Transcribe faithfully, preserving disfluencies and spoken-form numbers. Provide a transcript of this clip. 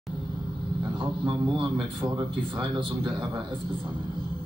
Herrn Hauptmann Mohammed fordert die Freilassung der R A F-Gefangenen.